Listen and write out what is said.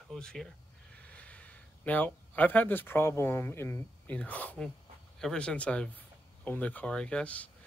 Hose here. Now, I've had this problem in, you know, ever since I've owned the car, I guess.